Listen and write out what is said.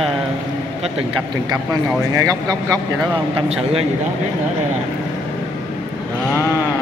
Có từng cặp từng cặp ngồi ngay góc góc góc vậy đó, ông tâm sự hay gì đó biết nữa đây nè. Đó.